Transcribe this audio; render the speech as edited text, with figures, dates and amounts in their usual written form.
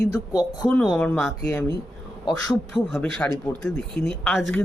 কিন্তু কখনো আমার মাকে আমি অসভ্যভাবে শাড়ি পরতে দেখিনি। আজকে।